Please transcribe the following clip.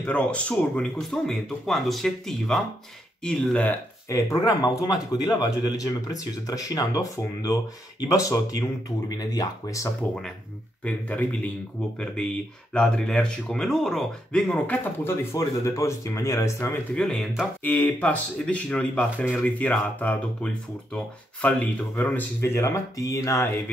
Però sorgono in questo momento quando si attiva il programma automatico di lavaggio delle gemme preziose, trascinando a fondo i bassotti in un turbine di acqua e sapone. Un terribile incubo per dei ladri lerci come loro. Vengono catapultati fuori dal deposito in maniera estremamente violenta e decidono di battere in ritirata dopo il furto fallito. Paperone si sveglia la mattina e